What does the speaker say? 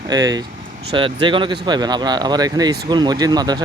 এই যে কোনো কিছু পাইবেন। আপনার আবার এখানে স্কুল, মসজিদ, মাদ্রাসা।